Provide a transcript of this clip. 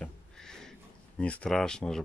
Не страшно же.